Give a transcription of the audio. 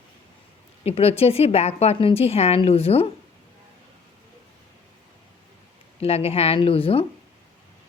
ఇప్పుడు వచ్చేసి back part నుంచి హ్యాండ్ లూజు, ఇలాగే హ్యాండ్ లూజు.